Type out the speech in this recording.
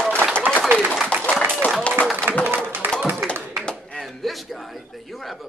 Pelosi. No more Pelosi. And this guy that you have a